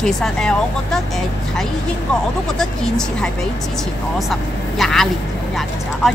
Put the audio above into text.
其實我覺得喺英國我都覺得建設係比之前我20年、20年前啊。